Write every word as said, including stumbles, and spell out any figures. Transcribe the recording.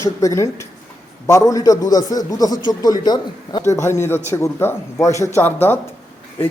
Pregnant, বারো litre দুধ আছে, দুধ আছে চোদ্দো লিটার। ভাই নিয়ে যাচ্ছে গরুটা, বয়সে চার দাঁত। এই।